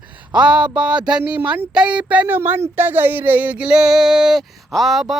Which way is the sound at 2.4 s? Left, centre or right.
Right.